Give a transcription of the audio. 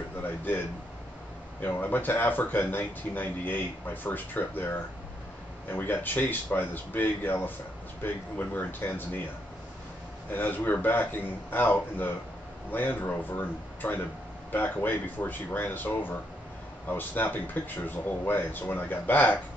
That I did. You know, I went to Africa in 1998, my first trip there, and we got chased by this big elephant, when we were in Tanzania. And as we were backing out in the Land Rover and trying to back away before she ran us over, I was snapping pictures the whole way. And so when I got back,